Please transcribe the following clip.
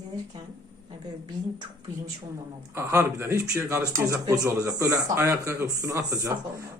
Evlenirken yani böyle çok bilinç olmamalı. Harbiden hiçbir şeye karışmayacak koca olacak. Böyle Saf. ayak üstüne atacak. Saf olmalı.